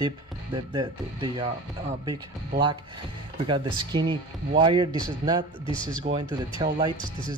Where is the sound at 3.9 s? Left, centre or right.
Centre.